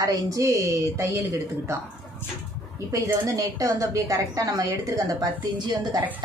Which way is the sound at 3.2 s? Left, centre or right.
Right.